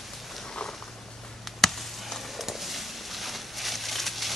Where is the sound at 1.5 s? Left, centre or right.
Centre.